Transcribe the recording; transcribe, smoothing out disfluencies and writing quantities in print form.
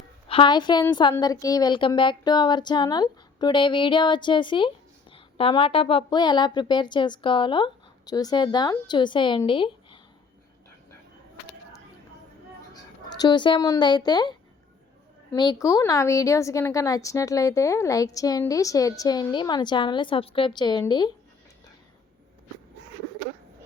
Hi friends, అందరికీ welcome back to our channel. Today video వచ్చేసి టమాటా పప్పు ఎలా ప్రిపేర్ చేసుకోవాలో చూసేద్దాం, చూసేయండి. చూసే ముందైతే మీకు నా వీడియోస్ కనుక నచ్చినట్లయితే లైక్ చేయండి, షేర్ చేయండి, మన ఛానల్ని సబ్స్క్రైబ్ చేయండి.